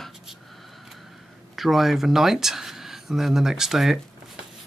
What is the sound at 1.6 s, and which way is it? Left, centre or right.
Speech, centre.